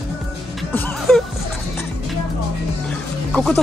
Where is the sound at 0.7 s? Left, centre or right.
Centre.